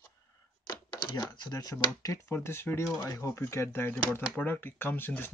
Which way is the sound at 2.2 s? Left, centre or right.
Left.